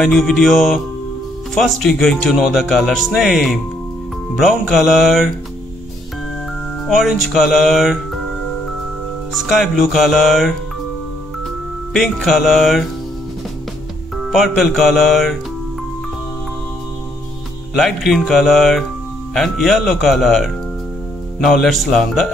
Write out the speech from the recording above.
New video. First we're going to know the colors name. Brown color, orange color, sky blue color, pink color, purple color, light green color and yellow color. Now let's learn the